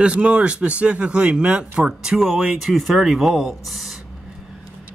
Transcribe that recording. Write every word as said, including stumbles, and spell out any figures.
This motor is specifically meant for two oh eight, two thirty volts.